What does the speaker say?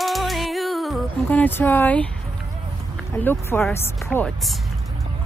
I'm gonna try and look for a spot.